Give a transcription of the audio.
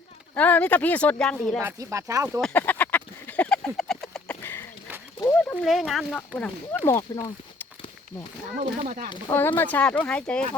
เออมีแตะพีสดอย่างดีเลย บาท10 บาทเช้าตัว อู้ทำเลงามเนาะพุ่นน่ะอู้หมอกพี่น้อง หมอก ถามว่าบนธรรมชาติ โอ้ธรรมชาติโอ้หายใจ